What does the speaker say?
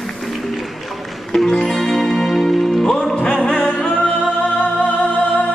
ओ ठहरो।